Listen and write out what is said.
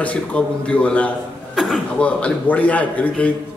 Seat कम हुन्थ्यो होला, अब अलिक बढी आयो फेरि केही।